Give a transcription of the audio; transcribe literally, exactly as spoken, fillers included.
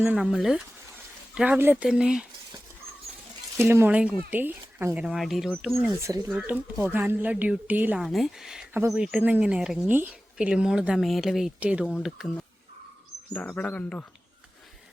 ഇന്ന് നമ്മൾ രാവിലെ തന്നെ പില്ലുമോളെയും കൂട്ടി അംഗനവാടിയിലോട്ടും നഴ്സറിയിലോട്ടും പോകാനുള്ള ഡ്യൂട്ടിയിലാണ്. അപ്പോൾ വീട്ടിൽ നിന്ന് ഇങ്ങനെ ഇറങ്ങി പില്ലുമോൾ ഇതാ മേലെ വെയിറ്റ് ചെയ്തുകൊണ്ടിരിക്കുന്നു. ഇതാ അവിടെ കണ്ടോ.